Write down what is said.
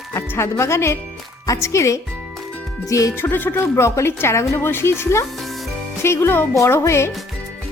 আর ছাদ বাগানের আজকের যে ছোট ছোট ব্রকলির চারাগুলো বসিয়েছিলাম, সেইগুলো বড় হয়ে।